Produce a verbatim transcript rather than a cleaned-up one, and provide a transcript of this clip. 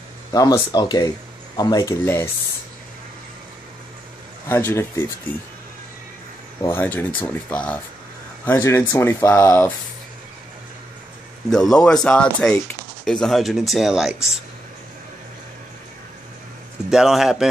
I'm a, okay, I'll make it less. hundred fifty or hundred twenty-five. hundred twenty-five. The lowest I'll take is a hundred ten likes. If that don't happen,